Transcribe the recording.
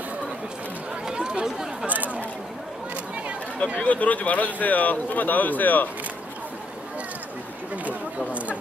자, 밀고 들어오지 말아주세요. 좀만 나와주세요.